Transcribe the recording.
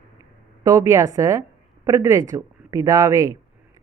തോബിയാസ് പ്രതിവചിച്ചു, പിതാവേ,